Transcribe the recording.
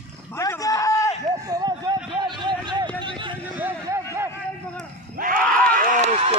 और इसके।